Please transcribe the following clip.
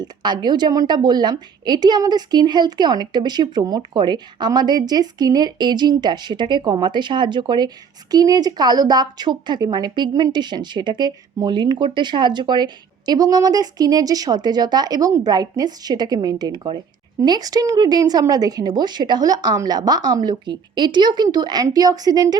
আগেও যেমনটা বললাম, এটি আমাদের স্কিন হেলথকে অনেকটা বেশি প্রমোট করে, আমাদের যে স্কিনের এজিংটা সেটাকে কমাতে সাহায্য করে, স্কিনে যে কালো দাগ ছোপ থাকে মানে পিগমেন্টেশন সেটাকে মলিন করতে সাহায্য করে এবং আমাদের স্কিনের যে সতেজতা এবং ব্রাইটনেস সেটাকে মেনটেন করে। নেক্সট ইনগ্রিডিয়েন্টস আমরা দেখে নেব, সেটা হলো আমলা বা আমলকি। এটিও কিন্তু অ্যান্টিঅক্সিডেন্টের।